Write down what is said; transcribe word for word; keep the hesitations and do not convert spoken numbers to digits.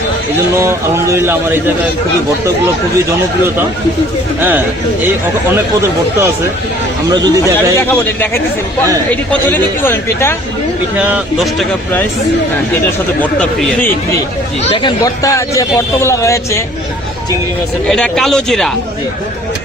এই জন্য আলহামদুলিল্লাহ আমার এই জায়গায় খুবই ভর্তাগুলো খুবই জনপ্রিয়তা। হ্যাঁ, এই অ- অনেক পদের ভর্তা আছে, আমরা যদি দেখাই। আমি দেখাবো, এটা দেখাইতেছেন। হ্যাঁ। এটি কত করে বিক্রি করেন পিঠা? পিঠা দশ টাকা প্রাইস, এটার সাথে ভর্তা free. Free free. দেখেন ভর্তা, যে ভর্তাগুলো রয়েছে, চিংড়ি মাছের। এটা কালো জিরা। জি।